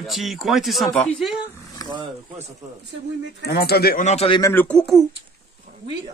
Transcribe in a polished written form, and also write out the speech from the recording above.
Le petit coin était sympa. Ouais, le coin est sympa. On entendait même le coucou. Oui.